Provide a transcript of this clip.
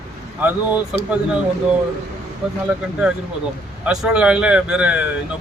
ಅದು ಸ್ವಲ್ಪ ದಿನ, ಒಂದು 24 ಗಂಟೆ ಆಗಿರ್ಬೋದು, ಅಷ್ಟರೊಳಗಾಗಲೇ ಬೇರೆ ಇನ್ನೊಬ್ಬ.